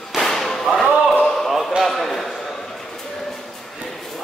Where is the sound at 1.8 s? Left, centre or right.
Centre.